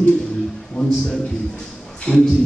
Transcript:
One step deep into.